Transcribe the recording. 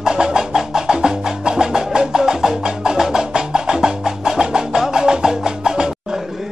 (no speech)